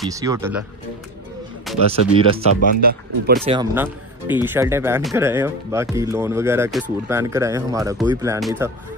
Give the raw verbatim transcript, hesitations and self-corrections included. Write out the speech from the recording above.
PC hotel है, बस अभी रास्ता बंद है। ऊपर से हम ना टी शर्टें पहन कर आए हैं, बाकी लोन वगैरह के सूट पहन कर आए हैं। हमारा कोई प्लान नहीं था।